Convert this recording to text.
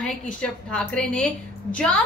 है कि शिव ठाकरे ने जान।